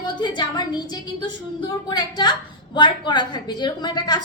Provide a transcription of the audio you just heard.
মধ্যে জামার নিচে কিন্তু সুন্দর করে একটা ওয়ার্ক করা থাকবে, যেরকম একটা কাজ।